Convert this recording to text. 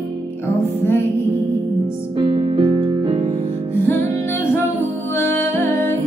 Your face and the whole world.